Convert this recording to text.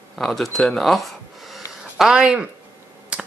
I'll just turn that off. I'm